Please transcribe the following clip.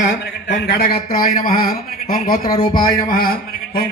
ఓం గడగత్రాయ నమః. ఓం గోత్రరూపాయ నమః. ఓం.